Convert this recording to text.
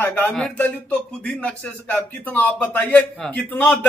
अमीर दलित तो खुद ही नक्शे से गायब। कितना आप बताइए, कितना।